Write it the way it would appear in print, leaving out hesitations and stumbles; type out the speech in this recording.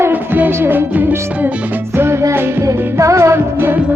Dertlere düştüm, zor Leylam.